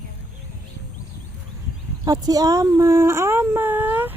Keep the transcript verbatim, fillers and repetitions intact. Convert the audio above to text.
At si Ama, Ama.